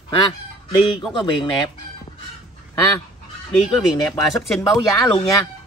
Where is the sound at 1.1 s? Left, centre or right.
Centre.